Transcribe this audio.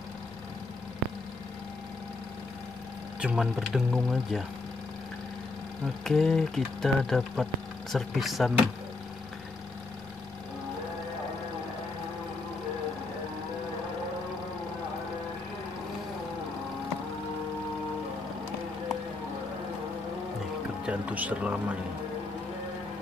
Cuman berdengung aja. Oke, kita dapat serpisan. Nih, kerjaan tuser lama ini.